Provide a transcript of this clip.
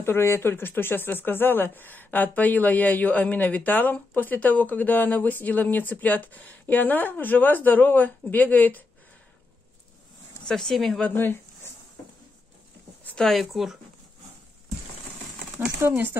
Которую я только что сейчас рассказала. Отпоила я ее аминовиталом после того, когда она высидела мне цыплят. И она жива-здорова, бегает со всеми в одной стае кур. Ну что мне с